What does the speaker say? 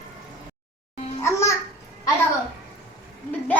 అమ్మ. అదిగో.